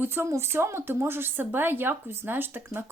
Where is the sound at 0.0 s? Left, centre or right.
Right.